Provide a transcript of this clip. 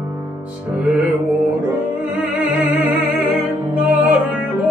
세월은 나를.